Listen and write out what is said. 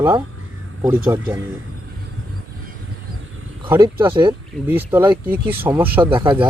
পরিচর্যা নিয়ে। খরিফ চাষের বীজতলায় কী কী সমস্যা দেখা যায়?